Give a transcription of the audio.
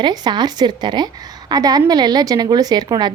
ಸಾರಿಸಿರ್ತಾರೆ. ಅದಾದಮೇಲೆ ಎಲ್ಲ ಜನಗಳು ಸೇರ್ಕೊಂಡು.